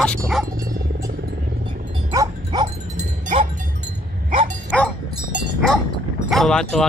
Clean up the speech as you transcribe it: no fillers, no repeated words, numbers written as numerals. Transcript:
Provato.